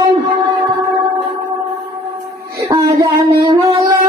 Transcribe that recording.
আজান হলো।